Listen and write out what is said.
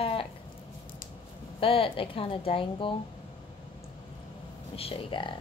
But they kind of dangle. Let me show you guys.